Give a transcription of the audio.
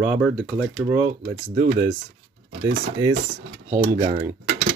Robert, the collector bro, let's do this. This is Holmgang.